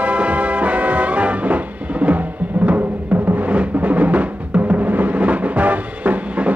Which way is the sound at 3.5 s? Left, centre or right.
Right.